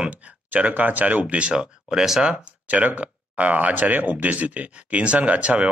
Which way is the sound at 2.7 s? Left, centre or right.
Right.